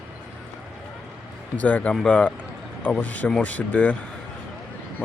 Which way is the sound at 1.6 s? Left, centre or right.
Centre.